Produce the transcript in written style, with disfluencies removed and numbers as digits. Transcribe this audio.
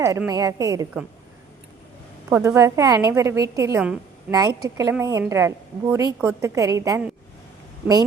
அருமையாக இருக்கும். பொதுவாக அனைவர் வீட்டிலும் ஞாயிற்றுக்கிழமை என்றால் பூரி கொத்துக்கறி தான் மெயின்.